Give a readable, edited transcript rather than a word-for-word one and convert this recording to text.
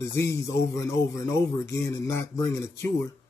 Disease over and over and over again and not bringing a cure.